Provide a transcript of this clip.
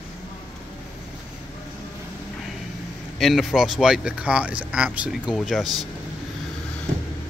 In the frost white, the car is absolutely gorgeous.